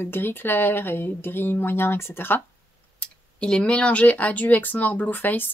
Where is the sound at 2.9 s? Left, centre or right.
Centre; by 5.4 s left.